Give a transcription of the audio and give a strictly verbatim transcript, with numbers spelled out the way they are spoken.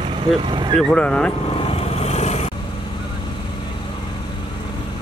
यो यो photo हेर्न।